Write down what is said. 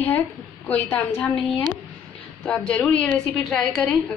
है, कोई तामझाम नहीं है। तो आप ज़रूर ये रेसिपी ट्राई करें।